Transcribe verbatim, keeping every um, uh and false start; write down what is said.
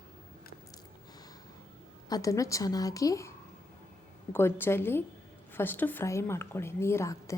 ಅದನ್ನು ಚೆನ್ನಾಗಿ ಗೊಜ್ಜಲ್ಲಿ first fry ಮಾಡ್ಕೊಳ್ಳಿ, ನೀರು ಹಾಕ್ದೆ.